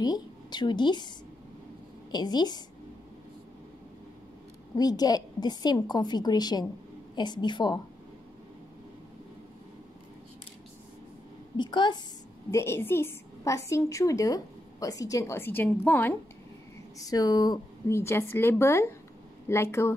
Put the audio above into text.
Through this axis, we get the same configuration as before. Because the axis passing through the oxygen-oxygen bond, so we just label like a